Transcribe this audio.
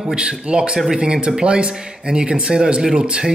which locks everything into place, and you can see those little T